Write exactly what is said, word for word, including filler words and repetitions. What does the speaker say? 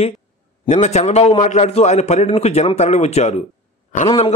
నిన్న చంద్రబాబు మాట్లాడుతూ ఆయన పర్యటనకు జనం తరలివచ్చారు. ఆనందంగా.